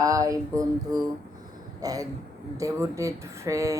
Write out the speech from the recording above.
ভাই, বন্ধু, devoted friend.